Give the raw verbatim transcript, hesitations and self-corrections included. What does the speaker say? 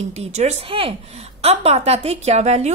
Integers हैं। अब बात आती है क्या वैल्यू।